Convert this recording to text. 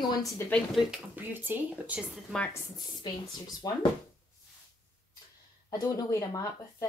On to the Big Book of Beauty, which is the Marks and Spencer's one. I don't know where I'm at with